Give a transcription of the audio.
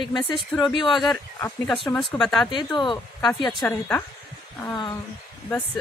एक message through भी वो अगर अपने कस्टमर्स को बताते तो काफ़ी अच्छा रहता। बस।